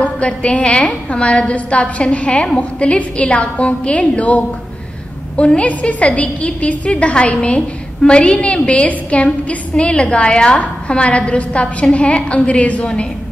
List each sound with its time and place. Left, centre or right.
0.0 s a woman's voice: left
5.6 s a woman's voice: left